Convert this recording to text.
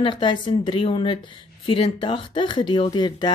20.384 gedeel deur